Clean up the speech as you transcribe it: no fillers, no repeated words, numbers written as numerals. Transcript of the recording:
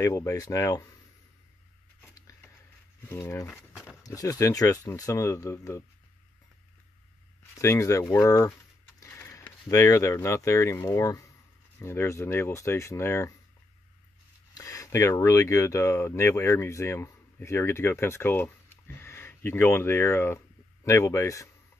Naval base now. Yeah, it's just interesting, some of the things that were there that are not there anymore. You know, there's the naval station there. They got a really good Naval Air Museum. If you ever get to go to Pensacola, you can go into the naval base.